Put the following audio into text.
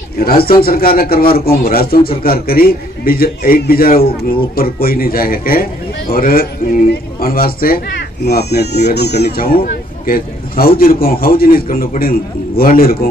राजस्थान सरकार रे करवा रो काम राजस्थान सरकार करी, एक बीजा ऊपर कोई नहीं जाए सके। और अण वास्ते मैं आपने निवेदन करनी चाहूँ कि हाउजी रो काम हाउजी ने करनो पड़े, ग्वालियर रो काम।